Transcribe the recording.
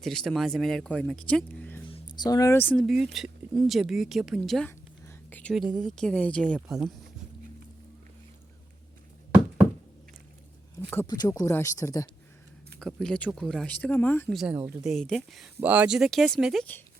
İşte malzemeleri koymak için. Sonra arasını büyütünce, büyük yapınca küçüğü de dedik ki WC yapalım. Bu kapı çok uğraştırdı. Kapıyla çok uğraştık ama güzel oldu, değdi. Bu ağacı da kesmedik.